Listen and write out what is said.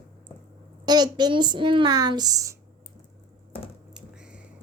Evet, benim ismim Maviş.